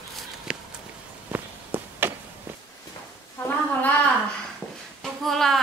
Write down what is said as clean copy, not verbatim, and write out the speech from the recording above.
好啦好啦，不哭了。